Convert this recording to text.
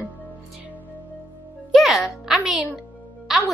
Yeah, I mean, I would.